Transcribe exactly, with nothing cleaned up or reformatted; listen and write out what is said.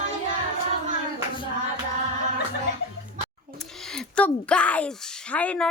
তো গাইস, সাড়ে।